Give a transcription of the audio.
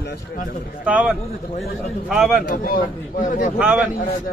57, 58, 58।